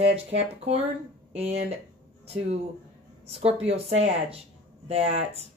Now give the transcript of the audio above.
Sag Capricorn and to Scorpio Sag that